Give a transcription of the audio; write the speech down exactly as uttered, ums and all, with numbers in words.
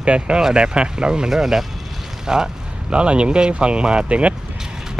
Ok, rất là đẹp ha, đối với mình rất là đẹp. Đó, đó là những cái phần mà tiện ích.